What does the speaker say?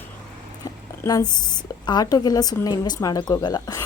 ನಾನು ಆಟೋಗೆಲ್ಲ ಸುಮ್ಮನೆ ಇನ್ವೆಸ್ಟ್ ಮಾಡೋಕ್ಕೋಗಲ್ಲ.